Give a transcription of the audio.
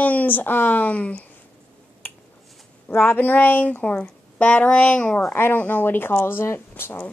Robinrang or Batarang, or I don't know what he calls it. So.